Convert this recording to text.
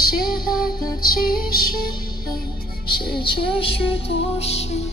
期待的记事本，世界许多事。